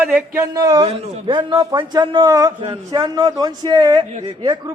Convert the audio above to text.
91, 92, 95, 96, 201.